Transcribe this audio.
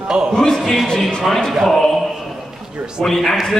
Who is KG trying to call when he accidentally